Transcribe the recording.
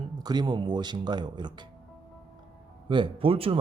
그림은 무엇인가요? 이렇게. 왜? 볼 줄.